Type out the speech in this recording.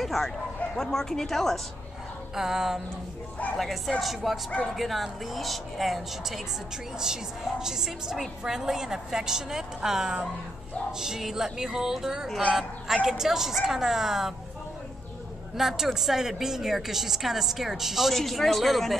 Sweetheart. What more can you tell us? Like I said, she walks pretty good on leash, and she takes the treats. She seems to be friendly and affectionate. She let me hold her. Yeah. I can tell she's kind of not too excited being here because she's kind of scared. She's shaking a little bit.